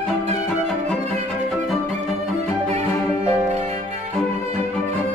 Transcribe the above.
(no speech)